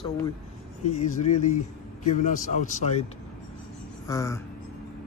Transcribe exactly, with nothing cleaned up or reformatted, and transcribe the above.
So we, he is really giving us outside uh,.